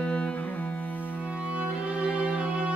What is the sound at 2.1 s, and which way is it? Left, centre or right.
Music, centre.